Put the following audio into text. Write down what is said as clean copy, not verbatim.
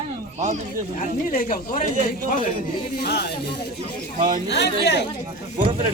বড়।